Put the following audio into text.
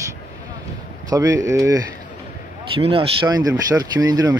Tabii kimini aşağı indirmişler, kimini indirmemişler.